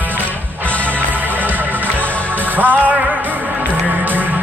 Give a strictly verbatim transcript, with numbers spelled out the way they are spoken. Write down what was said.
갈매기.